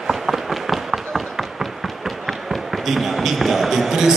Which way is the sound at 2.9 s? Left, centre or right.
Centre.